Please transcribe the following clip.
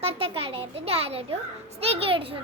അപ്പുറത്തെ കടയിൽ നിന്ന് ഞാനൊരു സ്റ്റിക്ക് മേടിച്ചു.